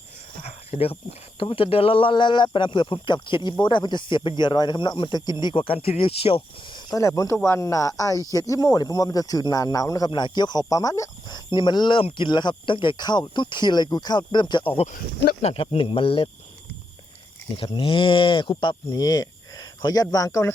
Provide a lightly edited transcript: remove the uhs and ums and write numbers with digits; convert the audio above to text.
เดี๋ยวครับถ้าผมจะเดินล่อนๆแล่ๆไปนะเผื่อผมจับเขียดอีโบได้ผมจะเสียบเป็นเหยื่อรอยนะครับเนาะมันจะกินดีกว่ากันทีเดียวเชียว ตอนแรกผมตะวันหนาไอเขียดอีโม่เนี่ยผมว่ามันจะถือหนาหนาวนะครับหนาเกี้ยวเขาประมาณเนี้ยนี่มันเริ่มกินแล้วครับตั้งแต่ข้าวทุกทีเลยกูข้าวเริ่มจะออกนั่นครับหนึ่งเมล็ด นี่ครับนี่คู่ปั๊บนี่ ขออนุญาตวางกล้องนะ